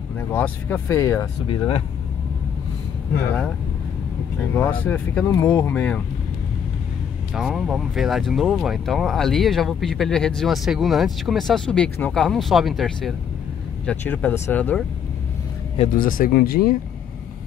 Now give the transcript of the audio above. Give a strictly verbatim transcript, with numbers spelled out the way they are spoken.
O negócio fica feio a subida, né? É. O negócio fica no morro mesmo. Então vamos ver lá de novo, ó. Então ali eu já vou pedir para ele reduzir uma segunda antes de começar a subir, que senão o carro não sobe em terceira. Já tira o pé do acelerador, reduz a segundinha.